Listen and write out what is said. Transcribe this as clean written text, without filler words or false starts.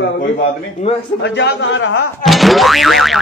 कोई बात नहीं। जा कहाँ रहा?